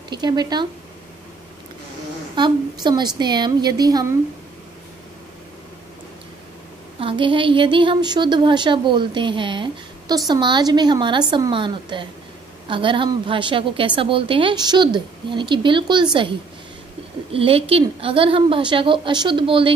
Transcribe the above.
ठीक है बेटा, अब समझते हैं हम, यदि हम आगे है, यदि हम शुद्ध भाषा बोलते हैं तो समाज में हमारा सम्मान होता है। अगर हम भाषा को कैसा बोलते हैं, शुद्ध, यानी कि बिल्कुल सही। लेकिन अगर हम भाषा को अशुद्ध बोलेंगे।